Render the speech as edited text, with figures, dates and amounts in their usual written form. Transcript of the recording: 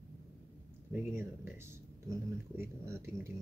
Tapi gini tuh guys, teman-temanku itu atau tim-tim.